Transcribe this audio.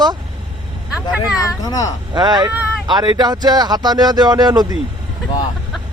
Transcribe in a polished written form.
নামখানা। হ্যাঁ, আর এটা হচ্ছে হাতানিয়া দেওয়ানিয়া নদী। বাহ।